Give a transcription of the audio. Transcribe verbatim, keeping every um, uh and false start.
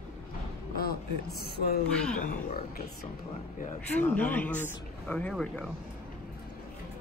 Well, it's slowly Wow. gonna work at some point. Yeah, it's How not on the nice. Oh, here we go.